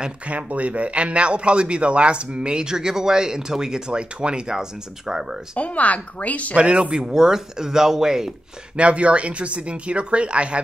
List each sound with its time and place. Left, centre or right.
0.3 s a man's voice: right; by 5.2 s centre
5.6 s speech: left
6.5 s speech: right
7.1 s speech: centre
8.7 s a man's voice: right